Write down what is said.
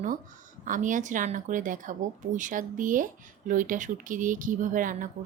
আমি আজ রান্না করে দেখাবো পুঁই শাক দিয়ে লইটা শুটকি দিয়ে কীভাবে রান্না।